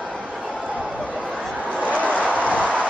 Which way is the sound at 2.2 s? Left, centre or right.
Right.